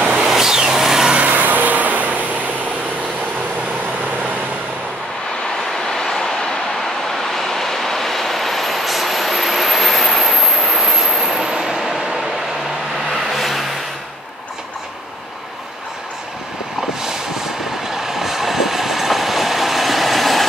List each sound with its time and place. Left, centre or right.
0.2 s vehicle: centre
1.3 s vehicle: right
5.9 s vehicle: centre
13.1 s vehicle: centre
17.0 s vehicle: centre